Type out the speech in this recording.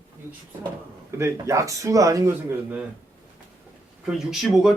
63만 원. 근데 약수가 아닌 것은 그랬네. 그럼 65가.